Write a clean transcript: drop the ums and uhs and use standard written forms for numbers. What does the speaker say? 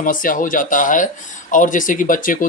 समस्या हो जाता है। और जैसे कि बच्चे को।